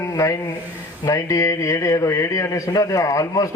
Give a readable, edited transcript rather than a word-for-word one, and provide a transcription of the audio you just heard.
998 AD ఏదో AD అనేసి ఉంటే అది ఆల్మోస్ట్.